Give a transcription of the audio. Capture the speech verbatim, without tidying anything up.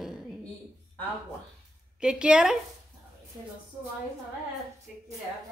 Y agua. ¿Qué quiere? A ver, que lo suba a ver qué quiere agua.